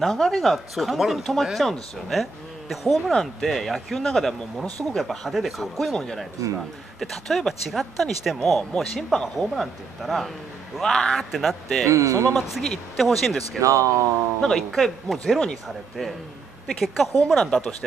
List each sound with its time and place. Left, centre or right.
0.0 s speech: centre
3.1 s speech: centre
7.0 s speech: centre
11.3 s speech: centre
11.9 s speech: right
12.4 s speech: centre
13.6 s speech: right
14.4 s speech: centre
16.6 s speech: centre